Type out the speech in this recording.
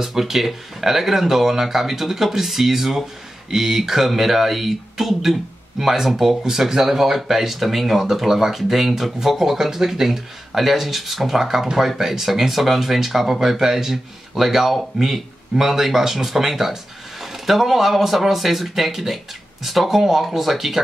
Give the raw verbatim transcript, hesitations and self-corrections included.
Porque ela é grandona, cabe tudo que eu preciso, e câmera e tudo mais um pouco. Se eu quiser levar o iPad também, ó, dá pra levar aqui dentro. Vou colocando tudo aqui dentro. Aliás, a gente precisa comprar uma capa pro iPad. Se alguém souber onde vende capa pro iPad, legal, me manda aí embaixo nos comentários. Então vamos lá, vou mostrar pra vocês o que tem aqui dentro. Estou com um óculos aqui que